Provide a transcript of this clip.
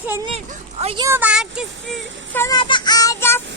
Senin oyun bahçesi sana da alacağız.